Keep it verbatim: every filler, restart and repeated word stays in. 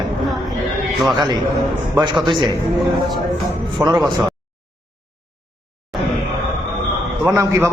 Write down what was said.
নোয়াখালী। বয়স কত হয়েছে? পনেরো বছর। তোমার নাম কি বাবা?